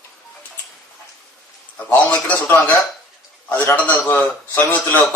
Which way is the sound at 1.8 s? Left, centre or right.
Left.